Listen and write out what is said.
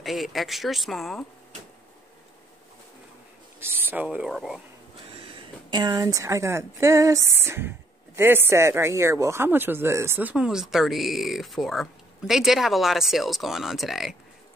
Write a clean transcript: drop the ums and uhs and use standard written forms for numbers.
A extra small. So adorable. And I got this set right here. Well, how much was this? This one was $34. They did have a lot of sales going on today.